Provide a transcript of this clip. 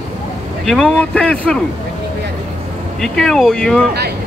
疑問を呈する、意見を言う。